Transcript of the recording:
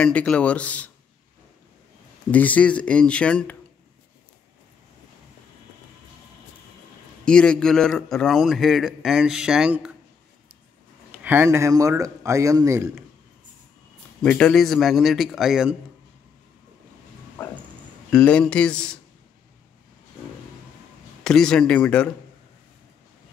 Antique lovers, this is ancient irregular round head and shank hand hammered iron nail. Metal is magnetic iron. Length is 3 cm.